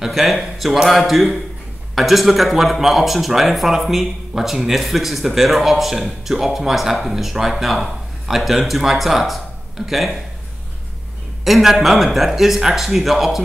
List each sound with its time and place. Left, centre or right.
0.0 s speech: centre
11.4 s speech: centre